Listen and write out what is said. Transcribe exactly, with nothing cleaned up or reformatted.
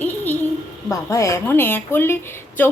বাবা এমন এক করলি।